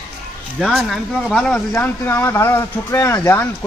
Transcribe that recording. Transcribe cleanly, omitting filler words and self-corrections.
জান, আমি তোমাকে ভালোবাসি জান, তুমি আমার ভালোবাসা ঠুকরে না জান।